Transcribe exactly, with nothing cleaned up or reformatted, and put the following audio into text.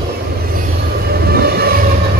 (no speech)